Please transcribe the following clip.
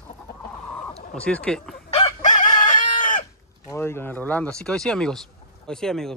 Así es que, oigan, el Rolando. Así que hoy sí, amigos. Hoy sí, amigos.